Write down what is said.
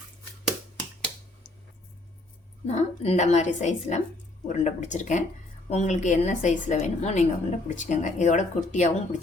நான் இந்த மாதிரி சைஸில் உருண்டை பிடிச்சிருக்கேன். உங்களுக்கு என்ன சைஸில் வேணுமோ நீங்கள் உருண்டை பிடிச்சிக்கோங்க. இதோட குட்டியாகவும் பிடிச்சி.